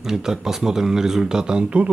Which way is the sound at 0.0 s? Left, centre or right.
Centre.